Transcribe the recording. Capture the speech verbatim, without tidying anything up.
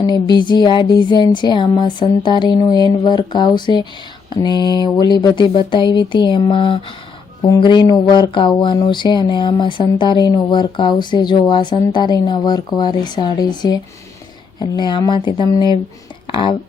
અને બીજી આ ડિઝાઇન છે, આમાં સંતારીનું હેન્ડ વર્ક આવશે અને ઓલી બધી બતાવી હતી એમાં ભૂંગળીનું વર્ક આવવાનું છે અને આમાં સંતારીનું વર્ક આવશે. જો, આ સંતારીના વર્કવાળી સાડી છે, એટલે આમાંથી તમને આ.